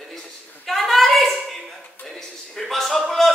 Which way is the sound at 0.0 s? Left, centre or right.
Centre.